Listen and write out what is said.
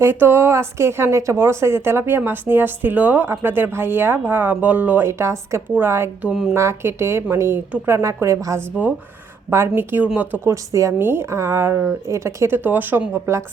এই তো আজকে এখানে একটা বড় সাইজের তেলাপিয়া মাছ নিয়ে আসছিল আপনাদের ভাইয়া। বলল এটা আজকে পুরা একদম না কেটে মানে টুকরা না করে ভাজবো, বারবিকিউর মতো করছি আমি। আর এটা খেতে তো অসম্ভব লাগছে।